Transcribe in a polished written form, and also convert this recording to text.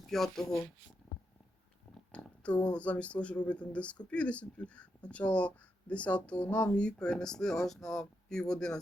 П'ятого, то замість того, щоб робити ендоскопію десь начало 10-го, нам її перенесли аж на пів.